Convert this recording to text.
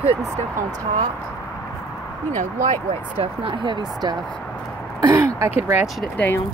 Putting stuff on top, you know, lightweight stuff, not heavy stuff. I could ratchet it down.